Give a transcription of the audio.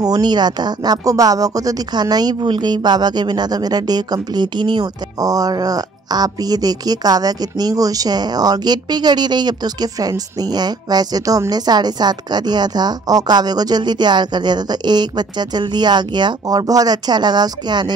हो नहीं रहा था। मैं आपको बाबा को तो दिखाना ही भूल गई, बाबा के बिना तो मेरा डे कंप्लीट ही नहीं होता। और आप ये देखिए काव्या कितनी खुश है और गेट पे ही खड़ी रही, अब तो उसके फ्रेंड्स नहीं आए। वैसे तो हमने 7:30 का दिया था और काव्या को जल्दी तैयार कर दिया था, तो एक बच्चा जल्दी आ गया और बहुत अच्छा लगा उसके आने।